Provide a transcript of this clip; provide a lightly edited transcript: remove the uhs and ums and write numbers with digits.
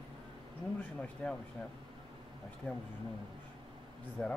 Os números que nós temos, né? Nós temos os números de 0 a